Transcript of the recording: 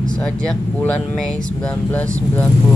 Sajak bulan Mei 1994.